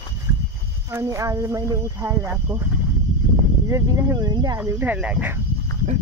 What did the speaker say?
अनि आज मैले उठाएर ल्याएको, हिजो बिरामी हुनुहुन्थ्यो, आज उठाएर ल्याएको।